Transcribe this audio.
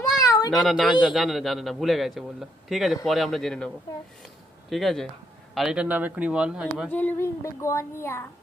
না না না, জানে না, জানে না, ভুলে গেছে বললো। ঠিক আছে, পরে আমরা জেনে নেবো। ঠিক আছে, আর এটার নাম এক্ষুনি বল একবার। Angel wing begonia.